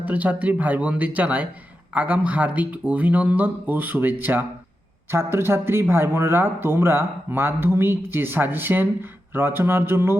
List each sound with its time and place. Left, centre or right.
0.0 s speech: right